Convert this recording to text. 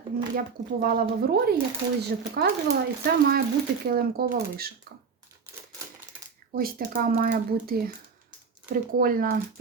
Я б купувала в Аврорі, я колись вже показувала, і це має бути килимкова вишивка. Ось така має бути прикольна.